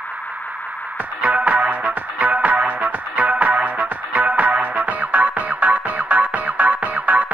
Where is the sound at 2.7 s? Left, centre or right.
Right.